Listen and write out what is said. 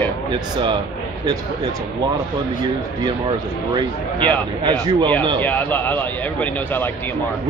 It's a lot of fun to use. DMR is a great avenue, as you well know. Yeah, I like. Everybody knows I like DMR.